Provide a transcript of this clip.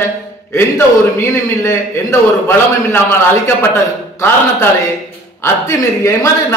எந்த ஒரு மீனும் இல்லை, எந்த ஒரு வளமும் இல்லாமல் அழிக்கப்பட்ட காரணத்தாலே அத்துமீறி எமது.